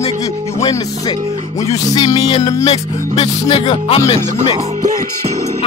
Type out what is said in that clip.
Nigga, you innocent. When you see me in the mix, bitch nigga, I'm in the mix. Bitch.